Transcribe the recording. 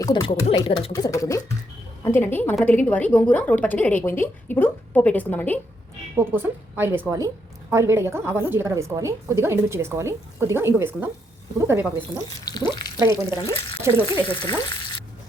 ఎక్కువ దంచుకోకూడదు, లైట్గా దంచుకుంటే సరిపోతుంది. అంతేనండి, మన తెలుగింటి వారి గోంగూర రోటి పచ్చడి రెడీ అయిపోయింది. ఇప్పుడు పోపు పెట్టేసుకుందామండి. పోపు కోసం ఆయిల్ వేసుకోవాలి. ఆయిల్ వేడయ్యాక ఆవాలు, జీలకర్ర వేసుకోవాలి. కొద్దిగా ఎండుమిర్చి వేసుకోవాలి. కొద్దిగా ఇంగు వేసుకుందాం. ఇప్పుడు కరివేపాకు వేసుకుందాం. ఇప్పుడు ఫ్రై అయిపోయింది కదండి, పచ్చడిలోకి వేసేసుకుందాం.